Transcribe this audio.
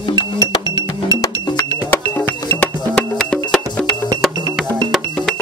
(no speech)